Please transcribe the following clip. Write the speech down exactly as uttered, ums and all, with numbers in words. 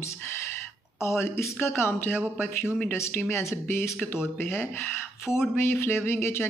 और इसका काम जो है वो परफ्यूम इंडस्ट्री में as a base के तौर पे है। फूड में ये फ्लेवरिंग एजेंट।